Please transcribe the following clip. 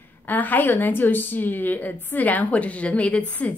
还有呢，就是自然或者是人为的刺。